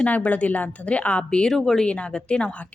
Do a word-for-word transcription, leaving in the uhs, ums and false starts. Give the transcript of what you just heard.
ಚೆನ್ನಾಗಿ ಬೆಳೆದಿಲ್ಲ ಅಂತಂದರೆ ಆ ಬೇರುಗಳು ಏನಾಗುತ್ತೆ, ನಾವು ಹಾಕಿ.